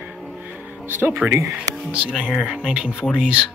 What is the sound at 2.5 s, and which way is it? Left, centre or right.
Speech, centre.